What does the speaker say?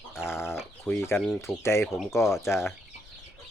คุยกันถูกใจผมก็จะ